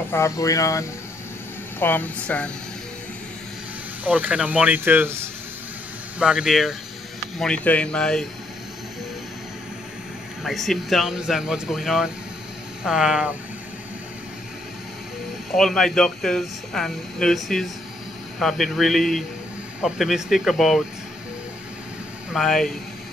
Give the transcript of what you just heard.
I have going on, pumps and all kind of monitors back there monitoring my symptoms and what's going on. All my doctors and nurses have been really optimistic about my